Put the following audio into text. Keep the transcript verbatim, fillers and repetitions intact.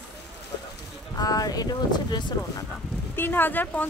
আর এটা হচ্ছে ড্রেসের ওড়নাটা। তিন হাজার।